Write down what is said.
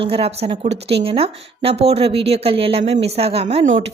ஆப்ஷனை கொடுத்துட்டிங்கன்னா நான் போடுற வீடியோக்கள் எல்லாமே மிஸ் ஆகாமல்.